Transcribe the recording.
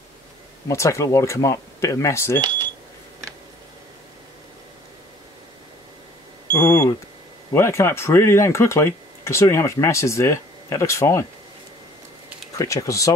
Might take a little while to come up. Bit of mass there. Ooh, well, that came out pretty damn quickly, considering how much mass is there. That looks fine. Quick check on some